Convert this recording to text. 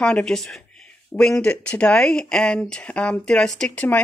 Kind of just winged it today, and did I stick to my